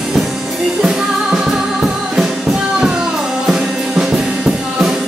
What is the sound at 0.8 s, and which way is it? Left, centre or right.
Music, centre.